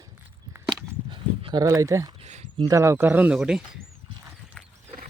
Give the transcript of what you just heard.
కర్రలు అయితే ఇంతలా కర్ర ఉంది ఒకటి.